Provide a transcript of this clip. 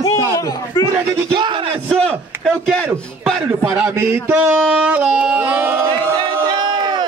Por aqui de quem começou, eu quero barulho para Mitola.